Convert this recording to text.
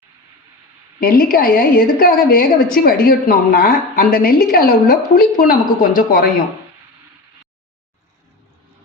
நெல்லிக்காயை எதுக்காக வேக வச்சு வடிகட்டினோம்னா அந்த நெல்லிக்காயில் உள்ள புளிப்பு நமக்கு கொஞ்சம் குறையும்.